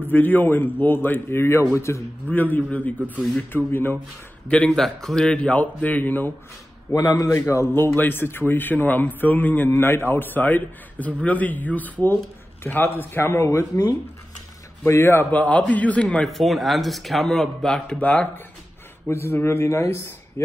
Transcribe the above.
Video in low light area, which is really, really good for YouTube, you know, getting that clarity out there, you know. When I'm in like a low light situation or I'm filming at night outside, it's really useful to have this camera with me. But yeah, but I'll be using my phone and this camera back to back, which is really nice.